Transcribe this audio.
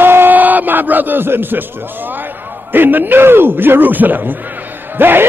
My brothers and sisters, in the New Jerusalem, there